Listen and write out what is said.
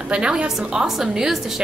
But now we have some awesome news to share.